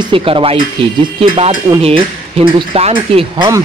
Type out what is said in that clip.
से करवाई थी, जिसके बाद उन्हें हिंदुस्तान के हम।